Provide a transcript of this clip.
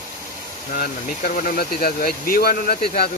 ના ના, નીકળવાનું નથી થતું, આજ બીવાનું નથી થતું.